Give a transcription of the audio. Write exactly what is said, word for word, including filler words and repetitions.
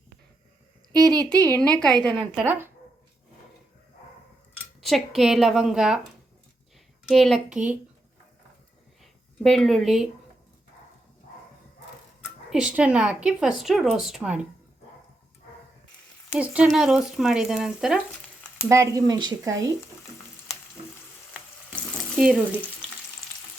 ಈ ರೀತಿ ಎಣ್ಣೆ ಕಾಯ್ದ ನಂತರ ಚಕ್ಕೆ, ಲವಂಗ, ಏಲಕ್ಕಿ, ಬೆಳ್ಳುಳ್ಳಿ ಇಷ್ಟನ್ನು ಹಾಕಿ ಫಸ್ಟು ರೋಸ್ಟ್ ಮಾಡಿ. ಇಷ್ಟನ್ನು ರೋಸ್ಟ್ ಮಾಡಿದ ನಂತರ ಬ್ಯಾಡಗಿ ಮೆಣಸಿನ್ಕಾಯಿ, ಈರುಳ್ಳಿ.